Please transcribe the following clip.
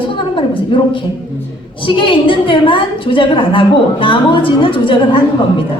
손을 한번 해보세요. 이렇게. 시계 있는 데만 조작을 안 하고 나머지는 조작을 하는 겁니다.